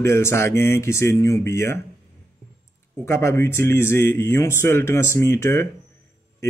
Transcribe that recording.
Modèl sa genyen ki se Newbie a. Ou kapab itilize yon sèl transmitter.